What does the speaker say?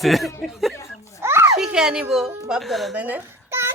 শিখে নিব বাপ দাদা, তাই না?